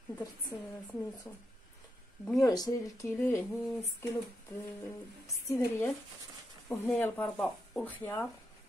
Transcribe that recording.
درت سميتو ب 120 الكيلو، يعني نص كيلو ب 60 ريال. وهنايا البربه والخيار.